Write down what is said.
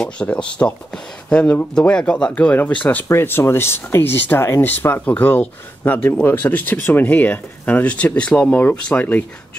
Much that it'll stop. The way I got that going, obviously I sprayed some of this EasyStart in this spark plug hole, and that didn't work, so I just tipped some in here, and I just tipped this lawnmower up slightly.